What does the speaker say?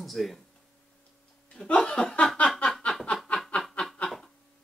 Sehen.